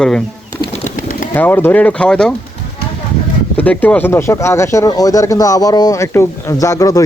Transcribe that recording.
করবেন। হ্যাঁ, ওর ধরে একটু খাওয়াই দাও। তো দেখতে পাচ্ছেন দর্শক, আকাশের ওয়েদার কিন্তু আবারও একটু জাগ্রত।